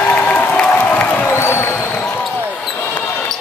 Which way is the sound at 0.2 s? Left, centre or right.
Left.